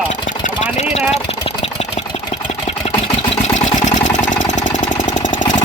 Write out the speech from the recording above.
ประมาณนี้นะครับ